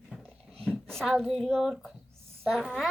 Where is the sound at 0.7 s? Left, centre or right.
Centre.